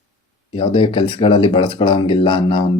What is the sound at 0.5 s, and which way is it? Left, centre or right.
Speech, centre.